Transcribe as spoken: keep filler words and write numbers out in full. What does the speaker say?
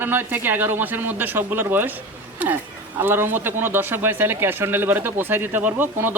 নয় থেকে এগারো মাসের মধ্যে সবগুলোর বয়স। হ্যাঁ, আল্লাহর রহমতে কোনো দর্শক ভাই চাইলে ক্যাশ অন ডেলিভারিতে পৌঁছাই দিতে পারবো। কোনো।